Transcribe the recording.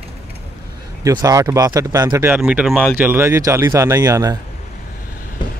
जो 60, 62, 65 हज़ार मीटर माल चल रहा है, ये 40 आना ही आना है।